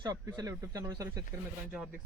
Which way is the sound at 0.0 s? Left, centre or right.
Right.